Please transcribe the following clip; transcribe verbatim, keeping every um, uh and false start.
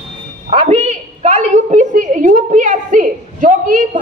अभी कल UPC U P S C जो कि।